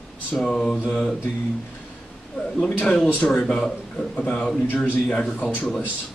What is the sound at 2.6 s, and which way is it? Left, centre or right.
Speech, left.